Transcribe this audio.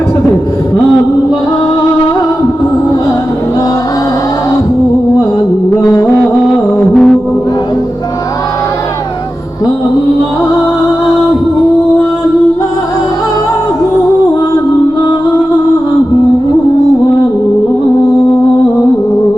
একসাথে আল্লাহু আল্লাহু আল্লাহু আল্লাহু আল্লাহু আল্লাহু।